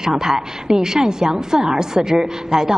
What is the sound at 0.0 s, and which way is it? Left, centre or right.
A woman's voice, centre.